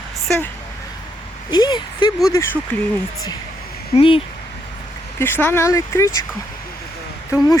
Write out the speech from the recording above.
Все. І ти будеш у клініці. Ні. Пішла на електричку, тому